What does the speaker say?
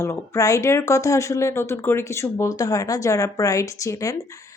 প্রাইডের কথা আসলে নতুন করে কিছু বলতে হয় না, যারা প্রাইড চেনেন।